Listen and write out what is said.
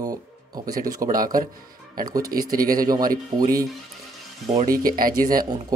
Opacity उसको बढ़ाकर and कुछ इस तरीके से जो हमारी पूरी बॉडी के एजेस हैं उनको।